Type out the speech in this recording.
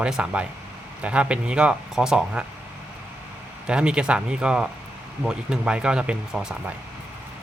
ได้3ใบ แต่ถ้าเป็นงี้ก็ call 2ฮะ แต่ถ้ามีเกรด3นี่ก็บวกอีก1ใบก็จะเป็น call 3ใบ